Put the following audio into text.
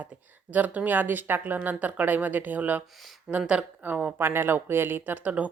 जर तुम्ही आधीच टाकलं, नंतर कढईमध्ये ठेवलं, नंतर पाण्याला उकळी आली तर तो.